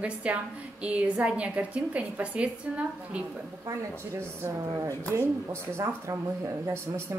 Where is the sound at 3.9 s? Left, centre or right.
Right.